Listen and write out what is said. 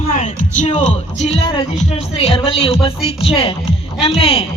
જેઓ જિલ્લા રજિસ્ટર શ્રી અરવલ્લી ઉપસ્થિત છે, એમને.